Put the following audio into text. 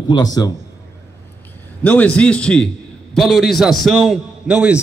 População. Não existe valorização, não existe.